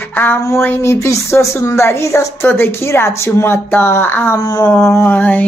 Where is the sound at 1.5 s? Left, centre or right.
Left.